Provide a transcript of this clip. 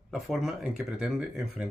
La forma en que pretende enfrentar.